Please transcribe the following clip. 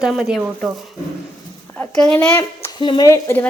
മതിയാവും കേട്ടോ. ഒക്കെ അങ്ങനെ നമ്മൾ ഒരു.